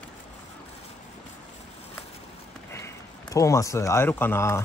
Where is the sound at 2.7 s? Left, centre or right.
Centre.